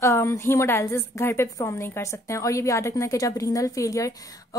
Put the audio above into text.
Haemodialysis घर पे perform नहीं कर सकते हैं। और ये भी याद रखना कि जब रीनल फेलियर